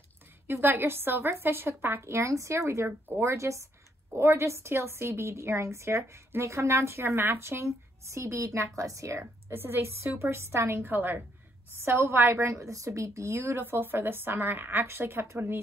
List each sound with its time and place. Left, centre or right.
0.5 s a woman's voice: right
4.1 s a woman's voice: right
9.5 s a woman's voice: right
10.8 s speech: right
12.5 s speech: right